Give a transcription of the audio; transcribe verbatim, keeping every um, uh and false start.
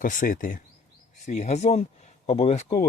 Косити свій газон, обов'язково.